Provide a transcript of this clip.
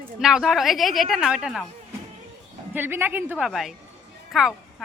নাও ধরো, এই যে এটা নাও, এটা নাও, ফেলবি না কিন্তু বাবাই, খাও।